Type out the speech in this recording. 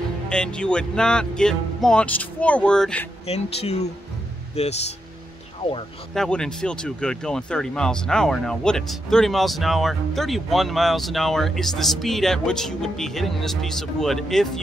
And you would not get launched forward into this tower. That wouldn't feel too good going 30 miles an hour now, would it? 30 miles an hour, 31 miles an hour is the speed at which you would be hitting this piece of wood if